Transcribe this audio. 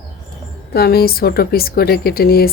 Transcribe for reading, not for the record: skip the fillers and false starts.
তো আমি ছোট পিস করে কেটে নিয়েছি।